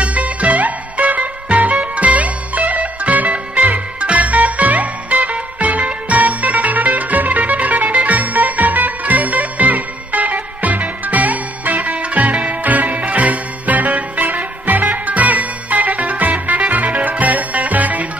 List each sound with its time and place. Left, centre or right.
0.0 s music: right